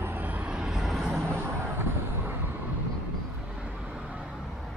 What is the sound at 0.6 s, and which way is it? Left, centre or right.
Vehicle, centre.